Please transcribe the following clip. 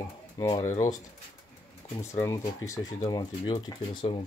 Nu are rost. Cum strănut un pic să și dăm antibiotice, lăsăm un